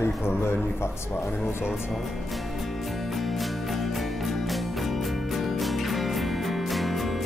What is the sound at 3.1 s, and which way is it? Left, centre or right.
Music, centre.